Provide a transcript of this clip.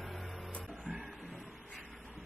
(no speech)